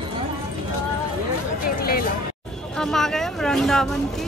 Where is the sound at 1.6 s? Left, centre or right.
Left.